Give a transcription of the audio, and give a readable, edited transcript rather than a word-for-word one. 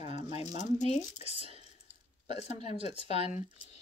my mom makes, but sometimes it's fun.